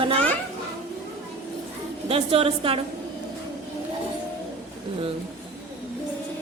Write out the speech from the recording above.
બનાવો. 10 ચોરસ કાઢો. હમ.